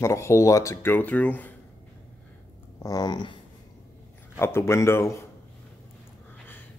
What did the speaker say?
Not a whole lot to go through. Out the window,